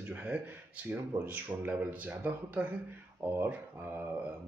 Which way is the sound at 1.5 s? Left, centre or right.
Right.